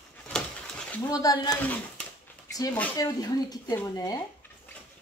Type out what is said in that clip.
문어다리는 제 멋대로 되어 있기 때문에.